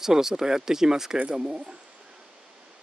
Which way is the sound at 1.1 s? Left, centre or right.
Right.